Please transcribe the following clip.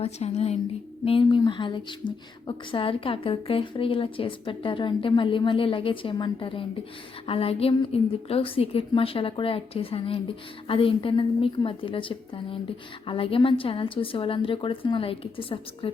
Channel అండి. నేను మీ మహాలక్ష్మి. ఒకసారి కాకరకాయ ఫ్రై ఇలా చేసి పెట్టారు అంటే మళ్ళీ మళ్ళీ ఇలాగే చేయమంటారండి. అలాగే ఇందులో సీక్రెట్ మసాలా కూడా యాడ్ చేశానండి. అదేంటన్నది మీకు మధ్యలో చెప్తానండి. అలాగే మన ఛానల్ చూసే వాళ్ళందరూ కూడా చిన్న లైక్ ఇచ్చి సబ్స్క్రైబ్.